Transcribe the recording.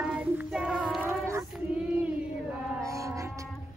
Pancasila.